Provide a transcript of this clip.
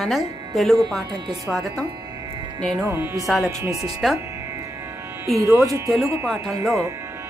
Channel Telugu పాఠంకి స్వాగతం. నేను Visalakshmi sister. ఈరోజు తెలుగు పాఠంలో